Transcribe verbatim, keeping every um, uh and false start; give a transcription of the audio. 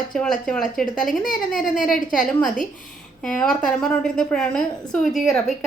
വളച്ച് വളച്ച് വളച്ചെടുത്ത്, അല്ലെങ്കിൽ നേരെ നേരെ നേരെ അടിച്ചാലും മതി. വർത്തമാനം പറഞ്ഞുകൊണ്ടിരുന്നപ്പോഴാണ് സൂചി കയറുക. അപ്പോൾ.